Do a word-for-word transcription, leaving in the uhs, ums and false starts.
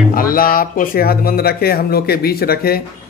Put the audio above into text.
अल्लाह आपको सेहतमंद रखे, हम लोग के बीच रखे।